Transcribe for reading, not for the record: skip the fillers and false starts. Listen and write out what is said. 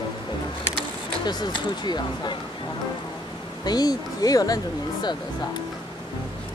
就是出去了是吧？等于也有那种颜色的是吧？